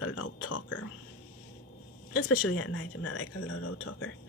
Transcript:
A loud talker. Especially at night, I'm not like a loud, loud talker.